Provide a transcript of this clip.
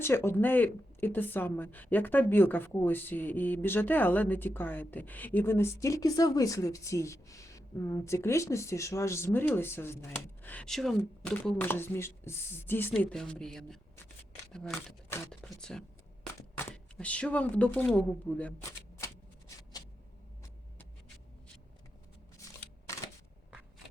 Одне і те саме, як та білка в колесі, і біжите, але не тікаєте. І ви настільки зависли в цій циклічності, що аж змирилися з нею. Що вам допоможе здійснити омріяне? Давайте питати про це. А що вам в допомогу буде?